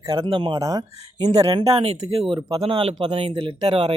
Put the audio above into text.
கறந்த மாடான். இந்த ரெண்டாணியத்துக்கு ஒரு 14-15 லிட்டர் வரை.